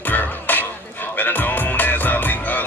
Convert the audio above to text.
Girl, better known as Ali.